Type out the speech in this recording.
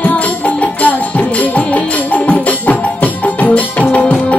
আমি দাসের।